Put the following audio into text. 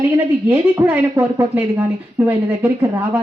కలిగినది ఏది కూడా ఆయన కోరుకోవట్లేదు. కానీ నువ్వు ఆయన దగ్గరికి రావాలి.